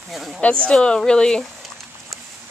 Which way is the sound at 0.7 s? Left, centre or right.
Centre.